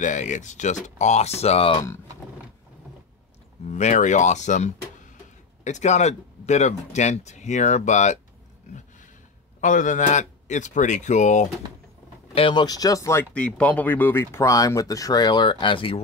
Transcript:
It's just awesome. Very awesome. It's got a bit of dent here, but other than that, it's pretty cool. And it looks just like the Bumblebee movie Prime with the trailer as he